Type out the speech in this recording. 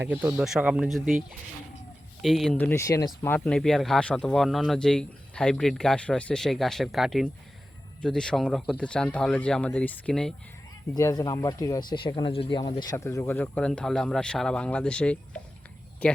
থাকে। তো দর্শক, আপনি যদি এই ইন্দোনেশিয়ান স্মার্ট নেপিয়ার ঘাস অথবা অন্যান্য যেই হাইব্রিড ঘাস রয়েছে সেই ঘাসের কাটিং যদি সংগ্রহ করতে চান, তাহলে যে আমাদের স্ক্রিনে দেওয়া যে নাম্বারটি রয়েছে সেখানে যদি আমাদের সাথে যোগাযোগ করেন, তাহলে আমরা সারা বাংলাদেশে।